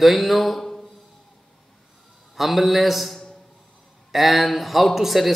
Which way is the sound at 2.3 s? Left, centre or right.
Centre.